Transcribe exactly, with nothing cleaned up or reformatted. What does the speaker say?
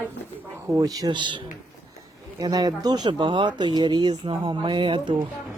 хочеш. І навіть дуже багато є різного меду.